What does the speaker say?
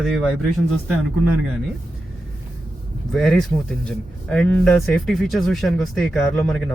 Vibrations వస్తాయి అనుకున్నాను, కానీ very smooth engine. And safety features విషయానికి వస్తే ఈ కార్లో మనకి